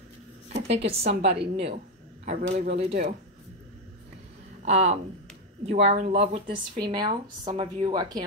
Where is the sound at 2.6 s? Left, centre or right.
Right.